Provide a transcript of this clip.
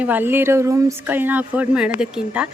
ನೀವು ಅಲ್ಲಿರೋ ರೂಮ್ಸ್ಗಳನ್ನ ಅಫೋರ್ಡ್ ಮಾಡೋದಕ್ಕಿಂತ.